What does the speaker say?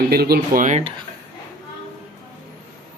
बिल्कुल पॉइंट।